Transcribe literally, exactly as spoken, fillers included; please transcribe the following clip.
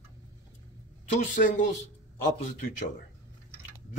Two singles opposite to each other.